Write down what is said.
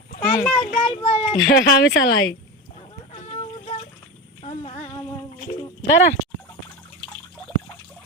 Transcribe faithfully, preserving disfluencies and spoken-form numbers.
আমি চালাই। দাঁড়া।